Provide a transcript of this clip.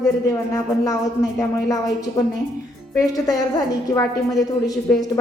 वगैरे देवांना आपण लावत नाही, त्यामुळे लावायची पण नाही. पेस्ट तयार झाली की वाटीमध्ये थोडीशी पेस्ट.